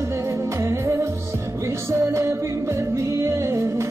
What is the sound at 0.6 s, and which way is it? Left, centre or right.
Music, right.